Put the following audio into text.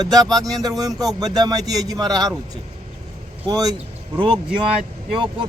બધા પાકની અંદર હું એમ કહું કે બધામાંથી હજી મારે સારું જ છે. કોઈ રોગ જીવાત એવો કોઈ.